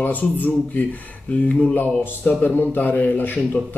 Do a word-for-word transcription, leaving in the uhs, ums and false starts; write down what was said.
La Suzuki il nulla osta per montare la centottanta.